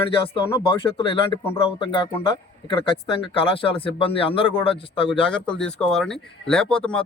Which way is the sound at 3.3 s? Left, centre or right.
Left.